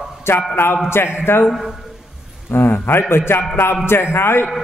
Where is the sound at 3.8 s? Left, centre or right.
Left.